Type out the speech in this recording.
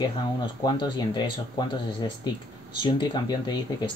Quejan unos cuantos y entre esos cuantos es Stick. Si un tricampeón te dice que